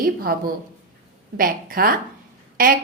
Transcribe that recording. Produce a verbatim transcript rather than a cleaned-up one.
ভব। ব্যাখ্যা। এক।